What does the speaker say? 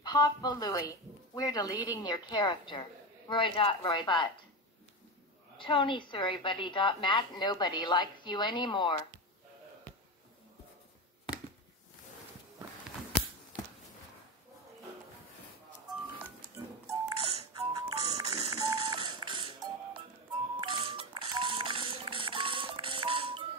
Papa Louie, we're deleting your character. Roy. Roy but Tony Surrey buddy. Matt, nobody likes you anymore.